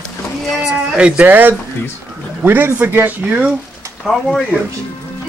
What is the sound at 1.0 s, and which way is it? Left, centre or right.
Speech, right.